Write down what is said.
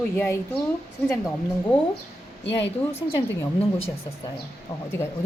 이 아이도 생장등 없는 곳, 이 아이도 생장등이 없는 곳이었었어요. 어디